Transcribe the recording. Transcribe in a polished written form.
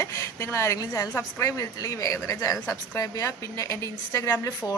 നിങ്ങൾ ആരെങ്കിലും channel subscribe ചെയ്തിട്ടില്ലെങ്കിൽ വേഗം തന്നെ ചാനൽ സബ്സ്ക്രൈബ് ചെയ്യുക. പിന്നെ എന്റെ ഇൻസ്റ്റാഗ്രാമിൽ ഫോളോ.